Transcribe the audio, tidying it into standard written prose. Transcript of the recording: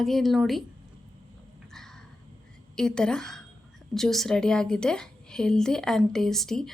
ಹಾಗೆ ಇಲ್ಲಿ ನೋಡಿ, ಈ ಥರ ಜ್ಯೂಸ್ ರೆಡಿಯಾಗಿದೆ, healthy and tasty.